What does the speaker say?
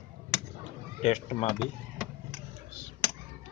ટેસ્ટમાં બી.